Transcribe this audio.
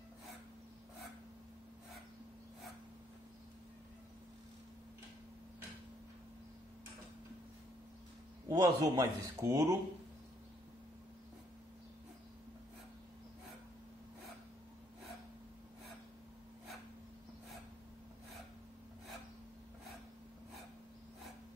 O azul mais escuro.